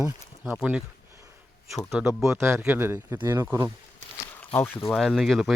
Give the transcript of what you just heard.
आपण एक छोटं डब्बं तयार केलेलं आहे की जेणेकरून औषध वायाला नाही गेलं पाहिजे.